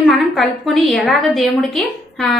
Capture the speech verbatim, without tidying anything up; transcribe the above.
మనం కలుపుకొని ఎలాగ దేవుడికి.